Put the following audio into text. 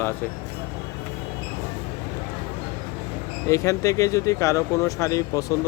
আছে। এখান থেকে যদি কারো কোনো শাড়ি পছন্দ।